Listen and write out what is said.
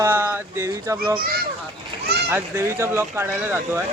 देवीचा ब्लॉग, आज देवीचा ब्लॉग काढायला जातो आहे.